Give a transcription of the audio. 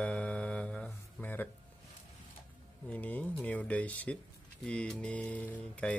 Merek ini New Daisit. Ini kayak